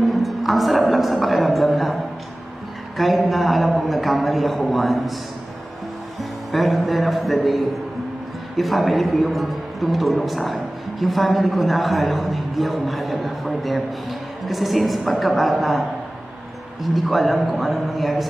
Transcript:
Ang sarap lang sa pakiramdam na kahit na alam kong nagkamali ako once, pero at the end of the day, yung family ko yung tumutulong sa akin. Yung family ko na akala ko na hindi ako mahalaga for them. Kasi since pagkabata, hindi ko alam kung anong nangyari sa